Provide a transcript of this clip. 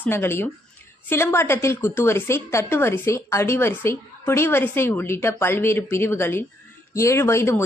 ஆசனங்களையும், சிலம்பாட்டத்தில் குத்துவரிசை, தட்டுவரிசை, அடிவரிசை, பிடிவரிசை உள்ளிட்ட பல்வேறு பிரிவுகளில் 7 வயது.